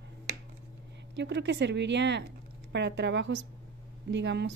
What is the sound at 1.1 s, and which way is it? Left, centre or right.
Speech, right.